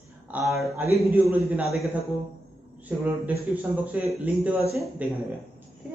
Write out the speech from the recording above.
আর আগের ভিডিওগুলো যদি না দেখে থাকো, সেগুলোর ডেসক্রিপশন বক্সে লিঙ্ক দেওয়া আছে, দেখে নেবে। ঠিক।